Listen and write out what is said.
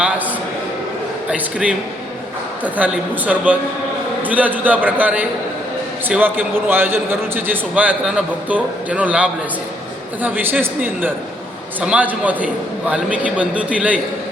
છાશ, આઈસ્ક્રીમ તથા લીંબુ શરબત, જુદા જુદા પ્રકારે સેવા કેમ્પોનું આયોજન કર્યું છે, જે શોભાયાત્રાના ભક્તો જેનો લાભ લેશે. તથા વિશેષની અંદર સમાજમાંથી વાલ્મીકી બંધુથી લઈ.